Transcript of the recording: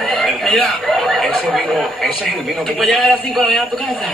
Mira. Ese vino, ese es el vino que... ¿Tú puedes llegar a las 5 de la mañana a tu casa?